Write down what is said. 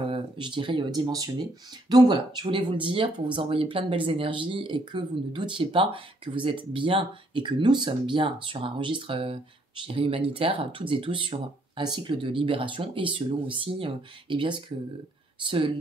je dirais, dimensionné. Donc voilà, je voulais vous le dire pour vous envoyer plein de belles énergies et que vous ne doutiez pas que vous êtes bien et que nous sommes bien sur un registre, je dirais, humanitaire, toutes et tous sur un cycle de libération et selon aussi eh bien, ce que